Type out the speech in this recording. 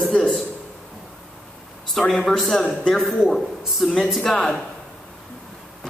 This, starting in verse 7, therefore, submit to God.